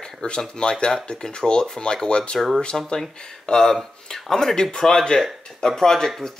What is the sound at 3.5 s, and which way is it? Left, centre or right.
Speech, left.